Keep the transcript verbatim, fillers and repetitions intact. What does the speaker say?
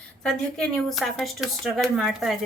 ಸದ್ಯಕ್ಕೆ ನೀವು ಸಾಕಷ್ಟು ಸ್ಟ್ರಗಲ್ ಮಾಡ್ತಾ ಇದ್ದೀರಾ.